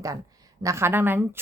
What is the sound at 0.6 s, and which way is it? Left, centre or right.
Speech, right.